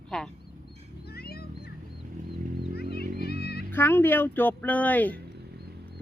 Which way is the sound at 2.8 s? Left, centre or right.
Left.